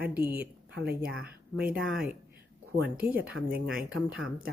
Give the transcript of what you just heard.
อดีตภรรยาไม่ได้ ควรที่จะทำยังไงคำถามจาก